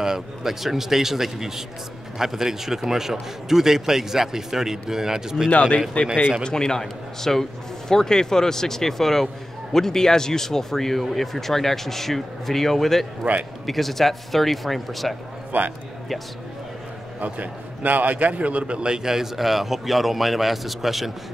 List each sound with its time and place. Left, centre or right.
0.0 s a man's voice: centre
5.5 s a man's voice: left
6.4 s a man's voice: centre
13.2 s a man's voice: right
13.7 s a man's voice: centre
15.5 s a man's voice: right
17.2 s a man's voice: right; by 21.1 s centre